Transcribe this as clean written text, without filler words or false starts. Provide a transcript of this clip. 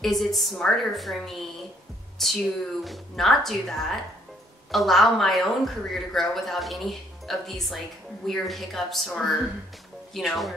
Is it smarter for me to not do that, allow my own career to grow without any of these like weird hiccups or, you know,